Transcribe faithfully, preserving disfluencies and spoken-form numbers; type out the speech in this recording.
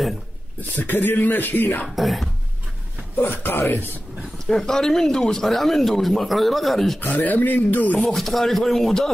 السكة ديال الماشينه. راك قاريس. قاري من دوز، قاري من دوز، ما قاري ما قاريش. قاري منين دوز؟ وما كنت قاري كوني.